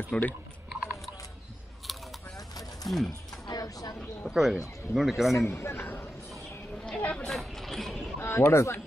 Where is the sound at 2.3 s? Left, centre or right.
Left.